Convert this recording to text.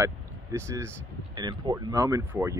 This is an important moment for you.